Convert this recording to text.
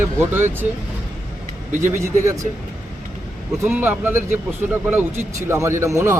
Vote হয়েছে, BJP জিতে গেছে। প্রথম আপনাদের যে প্রশ্নটা করা উচিত ছিল, আমার যেটা মনে হয়।